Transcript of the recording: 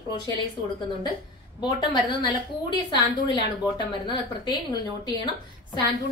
Crochet lace കൊടുക്കുന്നുണ്ട്. Bottom വരുന്നത് നല്ല കൂടിയ സാന്തൂണിലാണ് ബോട്ടം വരുന്നത്. അത് പ്രത്യേകം നിങ്ങൾ നോട്ട് ചെയ്യണം. സാന്തൂൺ.